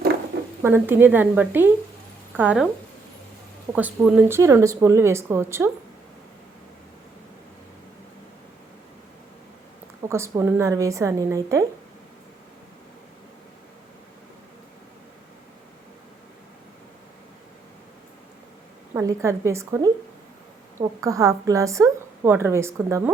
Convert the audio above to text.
మనం తినేదాన్ని బట్టి కారం ఒక స్పూన్ నుంచి 2 స్పూన్లు వేసుకోవచ్చు. ఒక స్పూనున్నర వేసాను నేనైతే. మళ్ళీ కదిపేసుకొని ఒక్క half glass water వేసుకుందాము.